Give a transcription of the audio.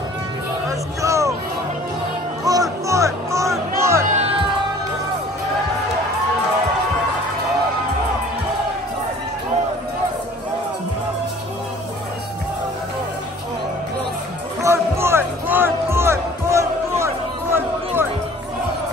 Let's go. 1 foot, 1 foot. 1 foot, 1 foot, 1 foot, 1 foot.